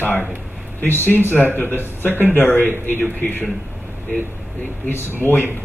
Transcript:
Side. So it seems that the secondary education is more important.